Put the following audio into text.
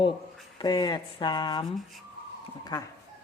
683ค่ะ